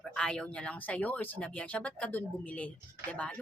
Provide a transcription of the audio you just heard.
Or ayaw niya lang sa'yo or sinabihan siya, ba't ka dun bumili? 'Di ba?